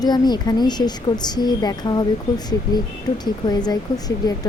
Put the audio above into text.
আমি এখানেই শেষ করছি, দেখা হবে খুব শীঘ্রই, একটু ঠিক হয়ে যায় খুব শীঘ্রই একটা।